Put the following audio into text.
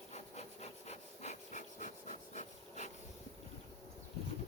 (no speech)